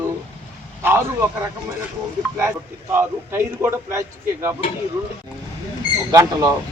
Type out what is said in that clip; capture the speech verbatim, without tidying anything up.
తారు ఒక రకమైనటువంటి ప్లాస్టిక్ తారు, టైర్ కూడా ప్లాస్టికే కాబట్టి ఈ రెండు ఒక గంటలో.